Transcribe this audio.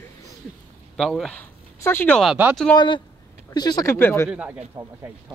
It's actually not that bad, Delilah. It's just like a bit of a... We're not doing that again, Tom. Okay, Tom.